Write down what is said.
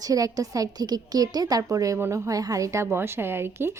একটা সাইড থেকে কেটে তারপরে মনে হয় হাঁড়িটা বসায় আর কি।